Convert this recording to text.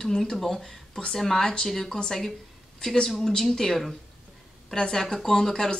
Muito bom. Por ser mate, ele consegue... Fica assim, o dia inteiro. Pra essa época, quando eu quero